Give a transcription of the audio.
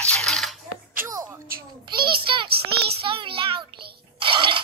George, please don't sneeze so loudly.